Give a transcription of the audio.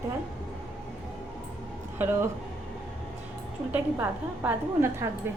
হয়। ধরো চুলটা কি বাঁধবো না থাকবে?